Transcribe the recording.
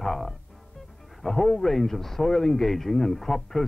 Power. A whole range of soil engaging and crop